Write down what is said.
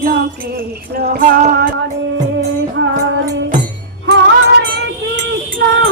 Krishna Hare Hare, Hare Krishna.